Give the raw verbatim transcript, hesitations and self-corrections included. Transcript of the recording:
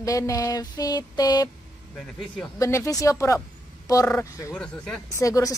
Benefite Beneficio. Beneficio por, por Seguro Social. Seguro.